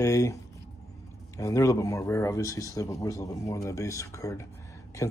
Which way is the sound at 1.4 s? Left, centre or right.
Centre.